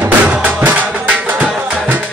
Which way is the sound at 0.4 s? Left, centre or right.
Right.